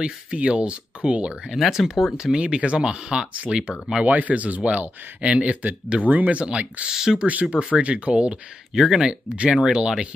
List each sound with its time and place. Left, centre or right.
0.0 s speech: right
1.5 s speech: centre
2.3 s speech: right
4.0 s speech: right
6.8 s speech: centre
7.4 s speech: right
8.7 s speech: centre
9.4 s speech: right